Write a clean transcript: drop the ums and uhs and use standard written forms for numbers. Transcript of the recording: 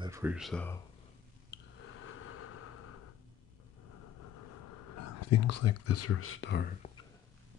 That for yourself. And things like this are a start.